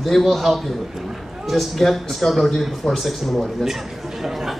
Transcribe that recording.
They will help you. Just get Scarborough Dude before 6 in the morning. That's all.